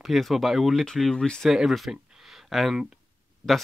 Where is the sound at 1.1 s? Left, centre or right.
Centre.